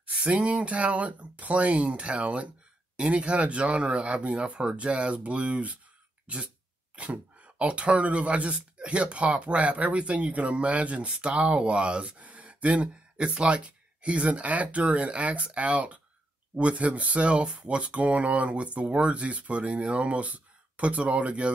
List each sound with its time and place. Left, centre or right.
0.0 s speech: right
6.2 s throat clearing: right
7.0 s speech: right